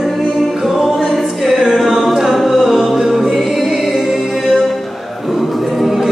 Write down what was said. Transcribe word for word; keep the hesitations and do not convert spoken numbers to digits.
Cold and scared on top of the hill.